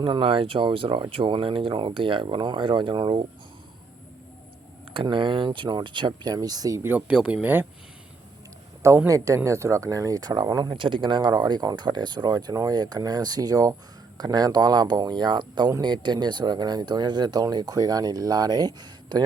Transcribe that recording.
2နာရီကျော်ပြီဆိုတော့အချိုဂဏန်းလေးကျွန်တော်တို့သိရပြီပေါ့နော်အဲ့တော့ကျွန်တော်တို့ဂဏန်းကျွန်တော်တစ်ချက်ပြန်ပြီးစီပြီးတော့ပြုတ်ပေးမယ်3နှစ်1နှစ်ဆိုတော့ဂဏန်းလေးထွက်တာပေါ့နော်နှစ်ချက်ဒီဂဏန်းကတော့အဲ့ဒီကောင်ထွက်တယ်ဆိုတော့ကျွန်တော်ရဲ့ဂဏန်းစီကျော်ဂဏန်းသွားလာပုံရ3နှစ်1နှစ်ဆိုတော့ဂဏန်းဒီ3 3 4ခွေကနေလာတယ်။